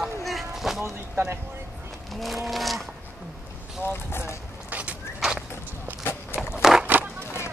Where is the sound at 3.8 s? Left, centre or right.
Left.